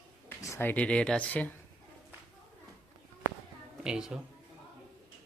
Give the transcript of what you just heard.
সাইডে রেড আছে। এই যে।